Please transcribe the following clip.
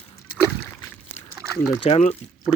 இந்த சேனல்.